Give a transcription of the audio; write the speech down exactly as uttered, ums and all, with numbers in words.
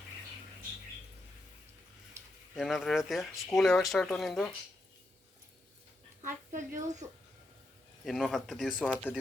ಏನಾದರೂ ಹೇಳ್ತೀಯಾ? ಸ್ಕೂಲ್ ಯಾವಾಗ ಸ್ಟಾರ್ಟು ನಿಂದು? ಹತ್ತು ದಿವಸ. ಇನ್ನೂ ಹತ್ತು ದಿವಸ, ಹತ್ತು.